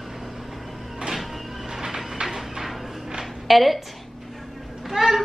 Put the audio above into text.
Edit.